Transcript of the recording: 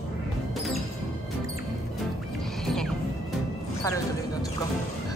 사려드리는 뚜껑.